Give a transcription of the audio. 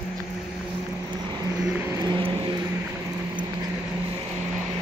(no speech)